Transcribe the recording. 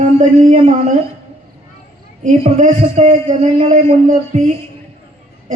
അഭിനന്ദനീയമാണ്. ഈ പ്രദേശത്തെ ജനങ്ങളെ മുൻനിർത്തി.